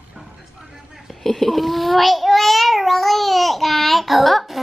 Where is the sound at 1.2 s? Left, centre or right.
Centre.